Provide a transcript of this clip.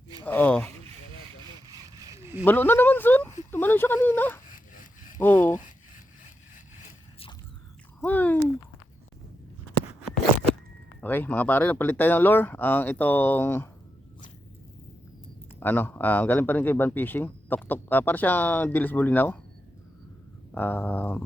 Oo. Balo na naman, son. Tumalon siya kanina. Oo. Ay. Okay, mga pare, nagpalit tayo ng lure. Ang itong ano, galing pa rin kay Van Fishing. Tok tok, para siyang Dilis Bulinaw.